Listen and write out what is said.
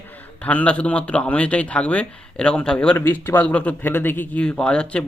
ঠান্ডা শুধুমাত্র আমেজটাই থাকবে, এরকম থাকবে। এবার বৃষ্টিপাতগুলো একটু ফেলে দেখি কী পাওয়া যাচ্ছে।